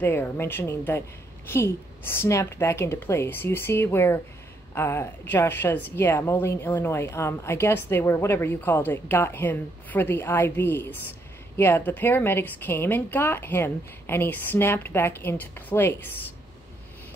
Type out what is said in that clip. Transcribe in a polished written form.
There, mentioning that he snapped back into place. You see where Josh says, yeah, Moline, Illinois. I guess they were, whatever you called it, got him for the IVs. Yeah, the paramedics came and got him, and he snapped back into place.